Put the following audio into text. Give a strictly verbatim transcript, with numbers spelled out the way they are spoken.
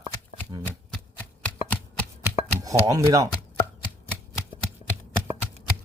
อืม หอมพี่น้อง